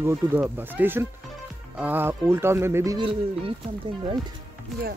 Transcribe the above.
Go to the bus station, Old Town में maybe we'll eat something, right? Yeah.